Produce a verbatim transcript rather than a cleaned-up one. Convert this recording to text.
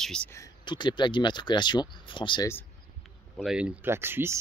Suisse. Toutes les plaques d'immatriculation françaises. Voilà, il y a une plaque suisse.